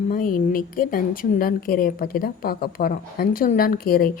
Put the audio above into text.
நம்ம இன்றைக்கி நஞ்சுண்டான் கீரையை பற்றி தான் பார்க்க போகிறோம். நஞ்சுண்டான் கீரை.